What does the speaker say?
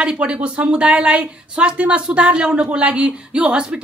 परेको समुदायलाई स्वास्थ्यमा सुधार ल्याउनको लागि यो हस्पिटल।